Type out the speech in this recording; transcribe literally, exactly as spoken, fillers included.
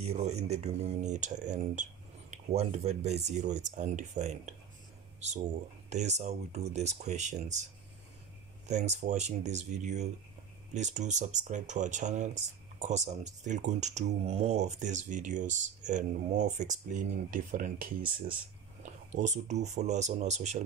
zero in the denominator, and one divided by zero, it's undefined. So this is how we do these questions. Thanks for watching this video. Please do subscribe to our channels, because I'm still going to do more of these videos and more of explaining different cases. Also do follow us on our social